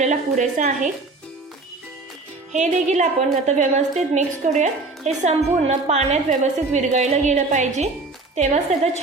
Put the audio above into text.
आपल्याला पुरेसं आहे. हे देखील आपण आता व्यवस्थित मिक्स करूयात. हे संपूर्ण पाण्यात व्यवस्थित विरघळलं गेलं पाहिजे, तेव्हाच त्याचा.